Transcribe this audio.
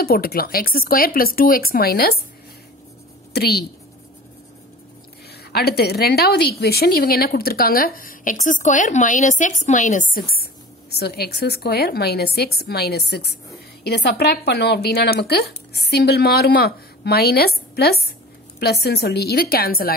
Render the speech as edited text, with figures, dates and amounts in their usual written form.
போட்டுக்கலாம். X square plus 2x minus 3. அடுத்து ரெண்டாவது ஈக்குவேஷன் இவங்க என்ன கொடுத்திருக்காங்க? X square minus x minus 6. So x square minus x minus 6. இதை சப்ராக்ட் பண்ணோம் அப்படின்னா நமக்கு சிம்பிள் மாறுமா? மைனஸ் பிளஸ் பிளஸ்ன்னு சொல்லி இது கேன்சல்.